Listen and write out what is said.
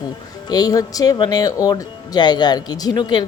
এই হচ্ছে মানে ওর জায়গা আর কি, ঝিনুকের।